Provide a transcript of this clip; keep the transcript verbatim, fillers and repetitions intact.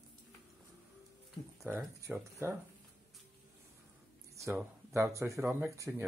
Tak, ciotka. I co? Dał coś Romek, czy nie?